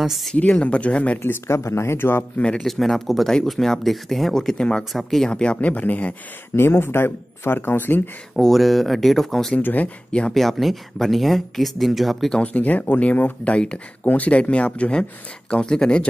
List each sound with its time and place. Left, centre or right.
0.0 s speech: centre
0.4 s speech: left
1.2 s speech: left
2.6 s speech: centre
4.3 s speech: centre
4.9 s speech: centre
5.3 s speech: left
6.5 s speech: left
7.5 s speech: left
8.4 s speech: centre
9.6 s speech: left
10.3 s speech: centre
12.5 s speech: left